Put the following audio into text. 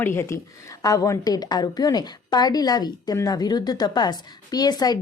મળી હતી. આ વોન્ટેડ આરોપીઓને પારડી લાવી તેમના વિરુદ્ધ તપાસ પીએસઆઈ.